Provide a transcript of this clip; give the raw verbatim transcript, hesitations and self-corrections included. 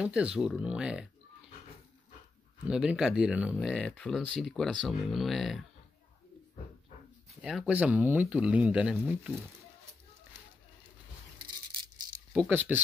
Um tesouro, não é? Não é brincadeira, não, não é. Tô falando assim de coração mesmo, não é. É uma coisa muito linda, né? Muito. Poucas pessoas.